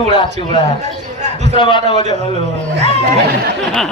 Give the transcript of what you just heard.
चिवडा चिवडा, दुसरा माझा मध्ये हलवा.